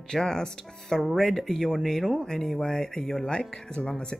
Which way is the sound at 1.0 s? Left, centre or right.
Centre.